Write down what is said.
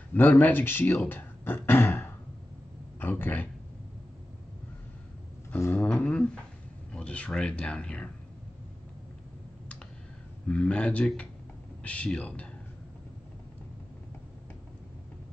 Another magic shield. Okay. We'll just write it down here. Magic shield.